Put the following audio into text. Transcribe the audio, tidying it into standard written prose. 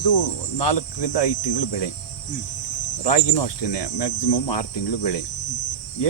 ಇದು 4ರಿಂದ 5 ತಿಂಗಳು ಬೆಳೆ. ರಾಗಿನೂ ಅಷ್ಟೇ, ಮ್ಯಾಕ್ಸಿಮಮ್ 6 ತಿಂಗಳು ಬೆಳೆ.